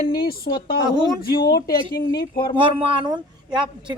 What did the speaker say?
त्यांनी स्वतःहून Jio टॅगिंगनी form form आणून या ठिकाणी.